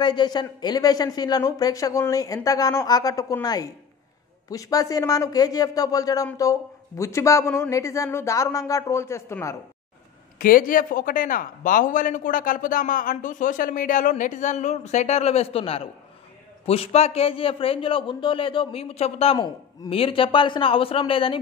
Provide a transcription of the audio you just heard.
Elevation సీన్లను ప్రేక్షకుల్ని ఎంతగానో ఆకట్టుకున్నాయి. పుష్ప సినిమాను కేజీఎఫ్తో పోల్చడంతో బుచ్చిబాబును నెటిజన్లు దారుణంగా ట్రోల్ చేస్తున్నారు. కేజీఎఫ్ ఒకటేనా, బాహుబలిని కూడా కలుపుదామా అంటూ సోషల్ మీడియాలో నెటిజన్లు సెటైర్లు వేస్తున్నారు. పుష్ప కేజీఎఫ్ రేంజ్లో ఉందో లేదో మేము చెబుతాము, మీరు చెప్పాల్సిన అవసరం లేదని.